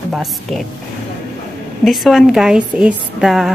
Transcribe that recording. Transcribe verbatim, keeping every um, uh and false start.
Basket. This one, guys, is the